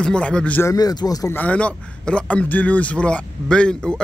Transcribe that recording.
مرحبا بالجميع، تواصلوا معنا، الرقم ديال يوسف راه باين.